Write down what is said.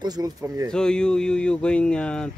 Cross road from here. So you going?